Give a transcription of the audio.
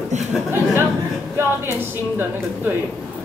那你这样又要练新的那个对。